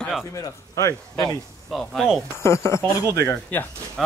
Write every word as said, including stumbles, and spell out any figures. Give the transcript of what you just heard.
Ja. Goedemiddag. Hoi, Danny. Paul. Paul. Paul de Golddigger. Ja.